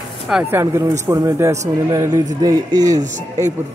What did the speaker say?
All right, family, good news for the minute. That's when the man today is April.